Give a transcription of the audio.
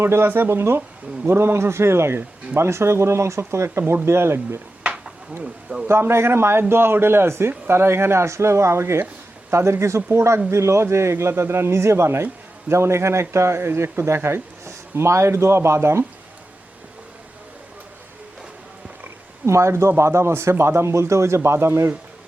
Hotel আছে বন্ধু, গরুর মাংস সেই লাগে। বানেশ্বরে গরুর মাংস তোকে একটা ভোট দেওয়াই লাগবে। তো আমরা এখানে মায়ের দোয়া হোটেলে আছি। তারা এখানে আসলো এবং আমাকে তাদের কিছু প্রোডাক্ট দিল যে এগুলা তারা নিজে বানায়। যেমন এখানে একটা, এই যে একটু দেখাই, মায়ের দোয়া বাদাম, মায়ের দোয়া বাদাম আছে। বাদাম বলতে ওই যে বাদামের